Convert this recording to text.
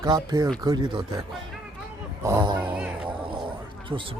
카페의 거리도 되고, 좋습니다.